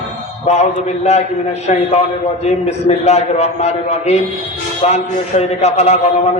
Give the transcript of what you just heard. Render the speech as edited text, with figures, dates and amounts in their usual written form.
আউযু বিল্লাহি মিনাশ শাইতানির রাজিম। বিসমিল্লাহির রহমানির রহিম। প্রাণপ্রিয় শহীদ কাফেলা গণমানুষ।